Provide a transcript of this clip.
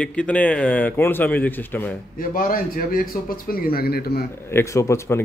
ये कितने कौन सा म्यूजिक सिस्टम है? ये 12 इंच है, अभी 155 की मैग्नेट में। 155।